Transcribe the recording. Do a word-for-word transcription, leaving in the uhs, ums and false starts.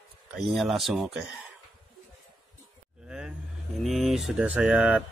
Kayaknya langsung oke. Oke, ini sudah saya.